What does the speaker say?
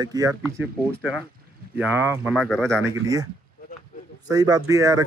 कि यार पीछे पोस्ट है ना, यहाँ मना कर रहा जाने के लिए। सही बात भी है यार।